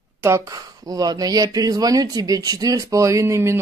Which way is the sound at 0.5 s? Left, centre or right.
Right.